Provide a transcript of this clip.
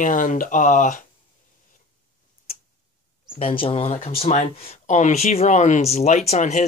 And Ben's the only one that comes to mind. He runs lights on his.